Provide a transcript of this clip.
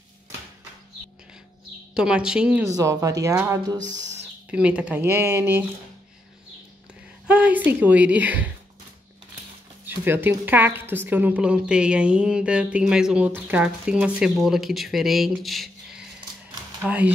Tomatinhos, ó, variados. Pimenta cayenne. Ai, senhor. Deixa eu ver, eu tenho cactos que eu não plantei ainda. Tem mais um outro cacto, tem uma cebola aqui diferente. Ai,